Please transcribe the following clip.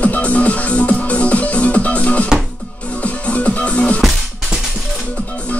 (no speech)